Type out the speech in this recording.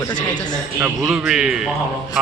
잘 잤어. 나 무릎이.